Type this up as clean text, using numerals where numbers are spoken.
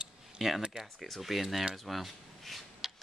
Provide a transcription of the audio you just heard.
Yeah, and the gaskets will be in there as well.